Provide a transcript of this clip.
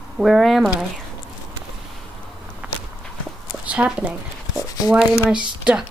Where am I? What's happening? Why am I stuck?